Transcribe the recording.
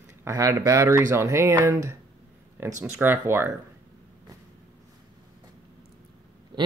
I had the batteries on hand and some scrap wire.